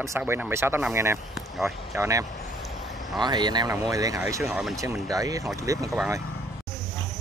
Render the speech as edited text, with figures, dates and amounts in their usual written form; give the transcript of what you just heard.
8675 7685 nha anh em. Rồi chào anh em. Đó thì anh em nào mua thì liên hệ số điện thoại mình sẽ mình để hội clip nha các bạn ơi.